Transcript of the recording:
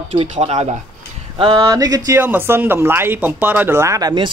ជួយថតឲ្យបាទ។ នេះគឺជាម៉ាស៊ីនតម្លៃ700ដុល្លារដែលមាន។